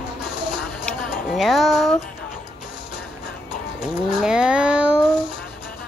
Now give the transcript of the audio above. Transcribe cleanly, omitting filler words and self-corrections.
No. No.